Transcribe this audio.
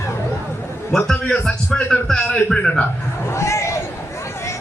మొత్తం ఇక చచ్చిపోయేటట్టు తయారైపోయిందట.